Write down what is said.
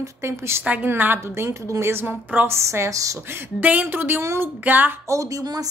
Tempo estagnado dentro do mesmo processo, dentro de um lugar ou de uma